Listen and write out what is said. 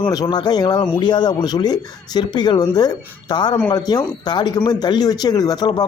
சொன்னாக்கா எங்களால் முடியாது அப்படின்னு சொல்லி சிற்பிகள் வந்து தாரமங்கலத்தையும் தாடிக்கொம்பையும் தள்ளி வச்சு எங்களுக்கு வெத்தலை பாக்கு.